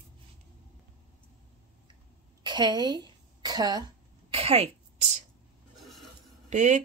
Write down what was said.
K, K, kite. Big.